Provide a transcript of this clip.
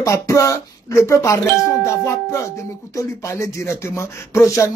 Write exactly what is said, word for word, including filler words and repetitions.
A peur, le peuple a raison d'avoir peur de m'écouter lui parler directement. Prochainement.